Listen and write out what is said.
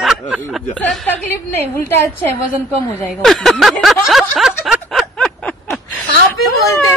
Sir, तकलीफ नहीं, उल्टा अच्छा है, वजन कम हो जाएगा उसमें। आप ही बोलते।